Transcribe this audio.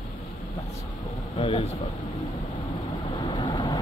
That's so cool. That is fucking cool.